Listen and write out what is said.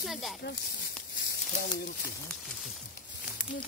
На дерево. Правої руки, знаєш, що?